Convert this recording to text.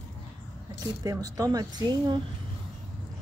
Aqui temos tomatinho.